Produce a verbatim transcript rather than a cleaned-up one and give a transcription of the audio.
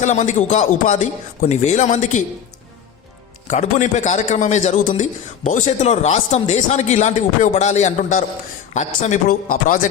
మందికి ఉకా ఉపాధి, కొన్ని వేల మందికి కడుపు నింపే కార్యక్రమమే జరుగుతుంది. భవిష్యత్తులో రాష్ట్రం, దేశానికి ఇలాంటివి ఉపయోగపడాలి అంటుంటారు. అచ్చం ఇప్పుడు ఆ ప్రాజెక్ట్.